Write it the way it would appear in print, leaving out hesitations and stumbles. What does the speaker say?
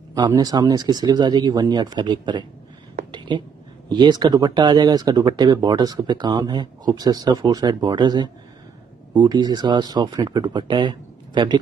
आमने सामने इसकी स्लीव्स आ जाएगी, 1 यार्ड फैब्रिक पर है, ठीक है। ये इसका दुपट्टा आ जाएगा, इसका दुपट्टे पे बॉर्डर्स पे काम है, खूबसूरत सा 4 साइड बॉर्डर्स हैं, बूटीज के साथ सॉफ्ट नेट पे दुपट्टा है। फैब्रिक।